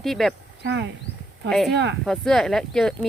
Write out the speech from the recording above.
ที่แบบ ใช่ถอดเสื้อ ถอดเสื้อแล้วเจอมี